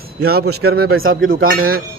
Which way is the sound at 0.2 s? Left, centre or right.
Right.